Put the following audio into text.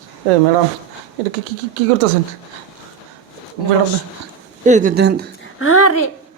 এ madam, এটা কি কি কি- কি করতেছেন ম্যাডাম? এই যে দেন। আরে।